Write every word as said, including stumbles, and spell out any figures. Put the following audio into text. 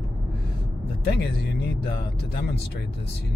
The thing is, you need uh, to demonstrate this. You